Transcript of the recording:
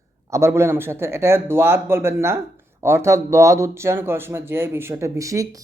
আবার বলেন আমার সাথে, এটা দোয়াদ বলবেন না, অর্থাৎ দোয়াদ উচ্চারণ করার সময় যে বিষয়টা বেশি